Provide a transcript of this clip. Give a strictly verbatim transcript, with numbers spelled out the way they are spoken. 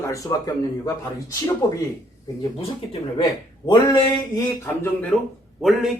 갈 수밖에 없는 이유가 바로 이 치료법이 굉장히 무섭기 때문에. 왜? 원래 이 감정대로 원래.